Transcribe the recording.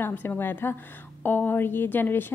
से मंगवाया था और ये जनरेशन।